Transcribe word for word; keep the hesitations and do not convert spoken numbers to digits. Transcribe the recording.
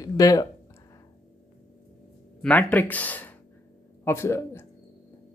The matrix of.